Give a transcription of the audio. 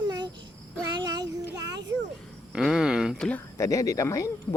Main laju-laju. Itulah. Tadi adik dah main.